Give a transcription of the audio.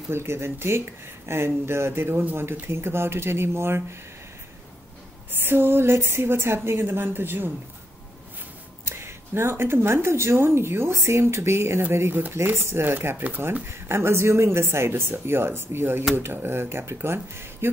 Equal give and take, and they don't want to think about it anymore. So let's see what's happening in the month of June. Now, in the month of June, you seem to be in a very good place, Capricorn. I'm assuming the side is yours, you, Capricorn. You